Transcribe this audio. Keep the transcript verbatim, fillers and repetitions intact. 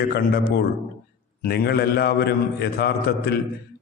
കണ്ടപ്പോൾ നിങ്ങളെല്ലാവരും യഥാർത്ഥത്തിൽ.